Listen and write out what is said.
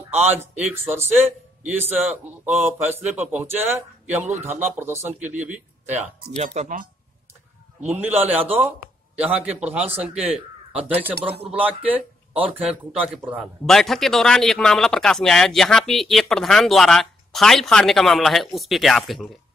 आज एक स्वर से इस फैसले पर पहुंचे हैं कि हम लोग धरना प्रदर्शन के लिए भी तैयार हैं। जी, आपका नाम? मुन्नीलाल यादव, यहाँ के प्रधान संघ के अध्यक्ष है ब्रह्मपुर ब्लॉक के और खैरखूटा के प्रधान है। बैठक के दौरान एक मामला प्रकाश में आया जहां पे एक प्रधान द्वारा फाइल फाड़ने का मामला है, उस पे क्या आप कहेंगे?